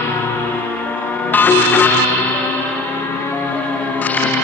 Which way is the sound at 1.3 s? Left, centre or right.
Left.